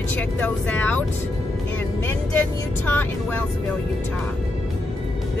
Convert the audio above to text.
Check those out in Mendon, Utah, and Wellsville, Utah.